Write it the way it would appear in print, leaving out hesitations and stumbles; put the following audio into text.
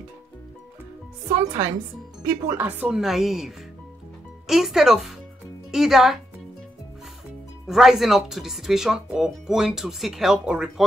Sometimes people are so naive. Instead of either rising up to the situation or going to seek help or report.